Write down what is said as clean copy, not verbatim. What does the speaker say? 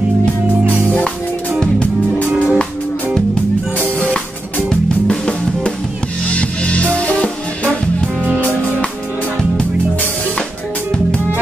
(no speech)